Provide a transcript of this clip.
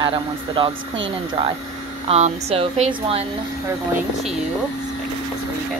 At them once the dog's clean and dry. So phase one, we're going to, see if I can get this where you guys